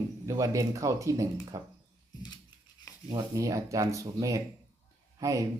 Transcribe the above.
หรือว่าเด่นเข้าที่1ครับ งวดนี้อาจารย์สุเมธ ให้